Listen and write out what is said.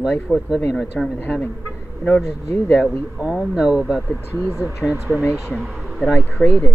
Life worth living and retirement worth having. In order to do that, we all know about the T's of transformation that I created.